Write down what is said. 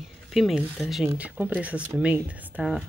Pimenta, gente. Comprei essas pimentas, tá?